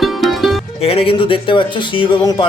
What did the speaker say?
এখানে কিন্তু দেখতে পাচ্ছ শিব এবং।